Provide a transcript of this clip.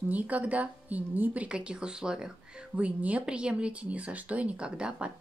Никогда и ни при каких условиях. Вы не приемлете ни за что и никогда.